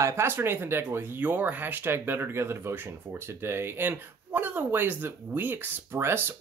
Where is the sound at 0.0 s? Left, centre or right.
Right.